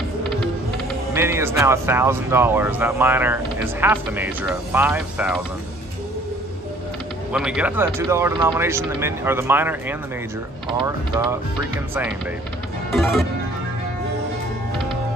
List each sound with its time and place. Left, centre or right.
1.1 s speech: centre
7.3 s speech: centre
12.9 s music: centre